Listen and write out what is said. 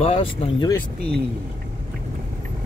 Bus ng UST.